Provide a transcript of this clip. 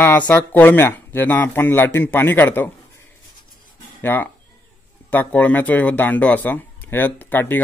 असा कोळम्या जेना आपण लाटीन पाणी काढतो या त्या कोळम्याचो ह्यो दांडो असा, ह्यात काठी.